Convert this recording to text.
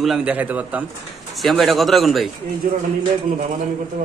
আমি দেখাইতে পারতাম। সিয়াম ভাই, এটা কত রাখুন ভাই? এই জোড়াটা নিলে কোনো দামাদামি করতে।